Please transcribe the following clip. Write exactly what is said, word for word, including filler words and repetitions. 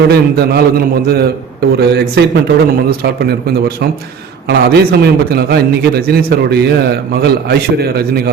இந்த நாள் வந்து நம்ம வந்து ஒரு எக்ஸைட்மெண்ட்டோட நம்ம வந்து ஸ்டார்ட் பண்ணியிருக்கோம் இந்த வருஷம். ஆனால் அதே சமயம் பார்த்தீங்கன்னாக்கா, இன்றைக்கி ரஜினி சாருடைய மகள் ஐஸ்வர்யா ரஜினிகாந்த்.